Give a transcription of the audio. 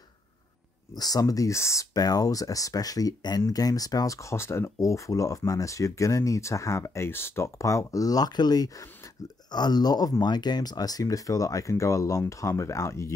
Some of these spells, especially endgame spells, cost an awful lot of mana, so you're going to need to have a stockpile. Luckily, a lot of my games, I seem to feel that I can go a long time without